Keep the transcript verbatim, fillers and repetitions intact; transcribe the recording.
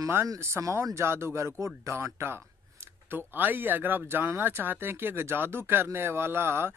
मन समान जादूगर को डांटा। तो आइए, अगर आप जानना चाहते हैं कि एक जादू करने वाला।